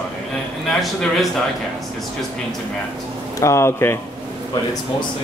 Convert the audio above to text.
And actually there is die cast. It's just painted matte. Oh, okay. But it's mostly